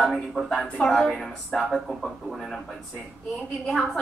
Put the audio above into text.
Maraming importanteng bagay na mas dapat kong pagtuunan ng pansin. Iintindihan ko.